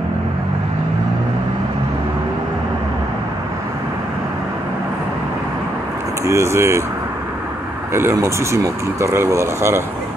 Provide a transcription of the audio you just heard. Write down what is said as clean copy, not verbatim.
Aquí desde el hermosísimo Quinta Real Guadalajara.